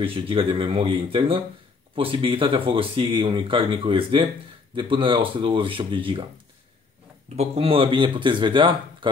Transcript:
GB de memorie internă, cu posibilitatea folosirii unui card microSD de până la 128 de GB. După cum bine puteți vedea,